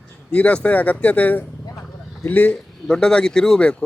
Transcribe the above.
ಈ ರಸ್ತೆಯ ಅಗತ್ಯತೆ ಇಲ್ಲಿ ದೊಡ್ಡದಾಗಿ ತಿರುಗಬೇಕು.